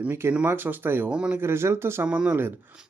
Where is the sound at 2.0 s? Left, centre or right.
Centre.